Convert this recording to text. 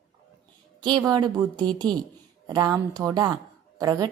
કેવળ બુદ્ધિથી રામ થોડા પ્રગટ.